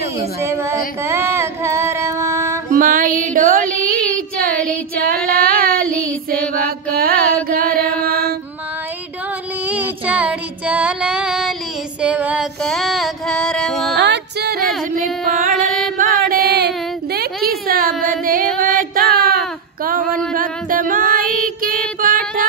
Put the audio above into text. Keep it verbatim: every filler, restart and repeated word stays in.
सेवक घरवा। माई डोली चढ़ी चलाली सेवक घरवा। माई डोली चढ़ी चलली सेवक घरवा। अचरज में पड़ल बड़े देखी सब देवता, कौन भक्त माई के पठा।